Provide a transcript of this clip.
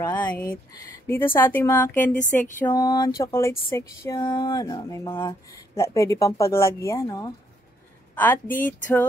Right. Dito sa ating mga candy section, chocolate section, oh, may mga pwede pang paglagyan, no? At dito,